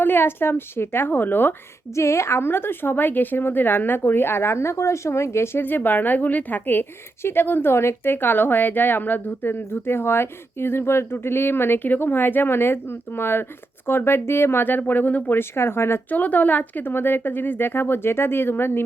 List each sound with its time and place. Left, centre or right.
0.0 s a woman's voice: left
2.0 s a woman's voice: left